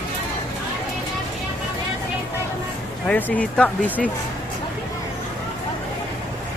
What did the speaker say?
Ayun si Hita, busy.